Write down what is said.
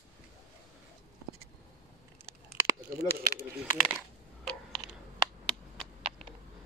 Аккумулятор разрядился.